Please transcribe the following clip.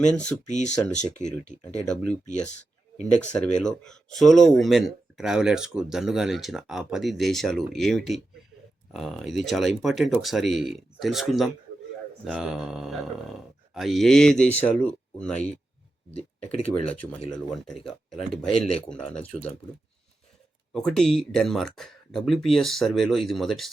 Women's piece and security అంటే WPS index సర్వేలో solo women ట్రావెలర్స్కు దన్నుగా నిలిచిన ఆ 10 దేశాలు ఏమిటి? ఇది చాలా ఇంపార్టెంట్, ఒకసారి తెలుసుకుందాం. ఆ ఏ ఏ దేశాలు ఉన్నాయి, ఎక్కడికి వెళ్ళొచ్చు మహిళలు ఒంటరిగా ఎలాంటి భయం లేకుండా అన్నది చూద్దాం ఇప్పుడు. ఒకటి డెన్మార్క్. WPS సర్వేలో ఇది మొదటి.